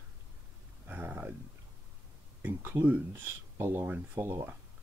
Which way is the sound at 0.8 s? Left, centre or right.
Right.